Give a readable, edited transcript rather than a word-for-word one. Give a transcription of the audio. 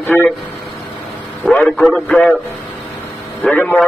వారి కొడుకుగా జగన్మోహన్.